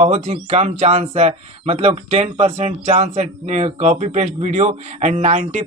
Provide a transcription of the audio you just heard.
बहुत ही कम चांस है, मतलब 10% चांस है copy paste video and 90।